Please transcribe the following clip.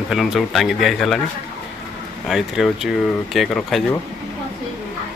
ଫେଲୁନ୍ ସବୁ ଟାଙ୍ଗି ଦିଆ ହେଇସାରିଲାଣି। ଆଉ ଏଥିରେ ହେଉଛି କେକ୍ ରଖାଯିବ।